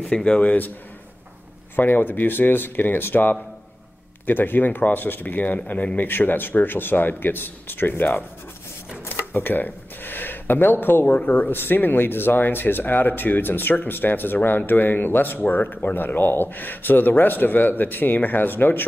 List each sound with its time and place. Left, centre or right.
0.0 s a man's voice: left
1.8 s speech: left